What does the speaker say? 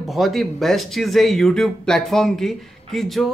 बहुत ही बेस्ट चीज़ है YouTube platform की कि जो।